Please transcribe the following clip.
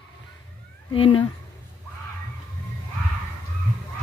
Ayun o.